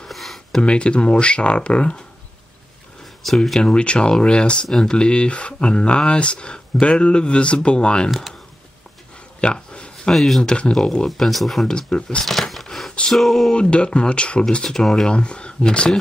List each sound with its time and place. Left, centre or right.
0.0 s a sound: centre
0.6 s speech: left
3.4 s speech: centre
4.6 s speech: centre
4.9 s speech: centre
8.1 s speech: centre
9.4 s a sound: left
10.1 s speech: centre
10.4 s speech: centre
11.7 s speech: centre
12.3 s speech: centre
13.5 s speech: left